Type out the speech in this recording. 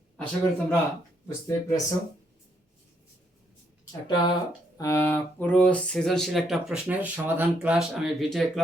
আশা করি তোমরা বুঝতে পেরেছো। একটা পুরো সৃজনশীল একটা প্রশ্নের সমাধান ক্লাস আমি ভিডিও ক্লাস।